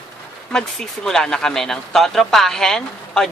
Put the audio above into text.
Magsisimula na kami ng totropahin o.